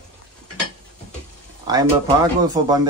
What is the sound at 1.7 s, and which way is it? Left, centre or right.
Speech, centre.